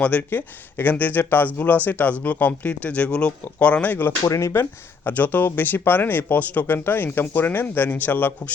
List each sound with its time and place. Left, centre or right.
0.2 s speech: left
4.3 s speech: left
5.0 s speech: left